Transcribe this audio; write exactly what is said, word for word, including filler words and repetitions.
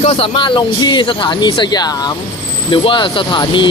ก็สามารถลงที่สถานีสยาม หรือว่าสถานี